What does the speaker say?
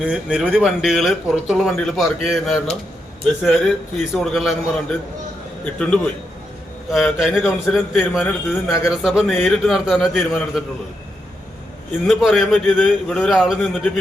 നിരവധി വണ്ടികൾ, പുറത്തുള്ള വണ്ടികൾ പാർക്ക് ചെയ്യുന്ന കാരണം ബസ്സുകാർ ഫീസ് കൊടുക്കണില്ല എന്ന് പറഞ്ഞിട്ട് ഇട്ടുകൊണ്ട് പോയി. കഴിഞ്ഞ കൗൺസിൽ തീരുമാനം എടുത്തത് നഗരസഭ നേരിട്ട് നടത്താനാണ് തീരുമാനം എടുത്തിട്ടുള്ളത്. ഇന്ന് പറയാൻ പറ്റിയത് ഇവിടെ ഒരാൾ നിന്നിട്ട്.